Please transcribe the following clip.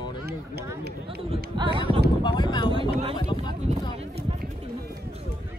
Đánh được.